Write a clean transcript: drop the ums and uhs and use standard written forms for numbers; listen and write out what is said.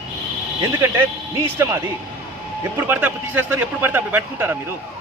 ఎందుకంటే మీ ఇష్టం అది. ఎప్పుడు పడితే అప్పుడు తీసేస్తారు, ఎప్పుడు పడితే అప్పుడు పెట్టుకుంటారా మీరు?